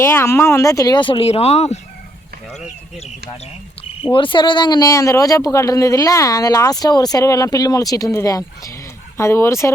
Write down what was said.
அம்மா வந்தால் தெளிவாக சொல்லிடும். ஒரு செருவு தாங்கண்ணே. அந்த ரோஜாப்பூ காடு இருந்தது இல்லை, அந்த லாஸ்ட்டாக ஒரு செருவு எல்லாம் பில்லு முளைச்சிட்டு இருந்தது. அது ஒரு செருவு.